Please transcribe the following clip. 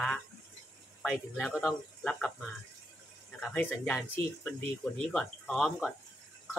ไปถึงแล้วก็ต้องรับกลับมานะครับให้สัญญาณชีพมันดีกว่านี้ก่อนพร้อมก่อน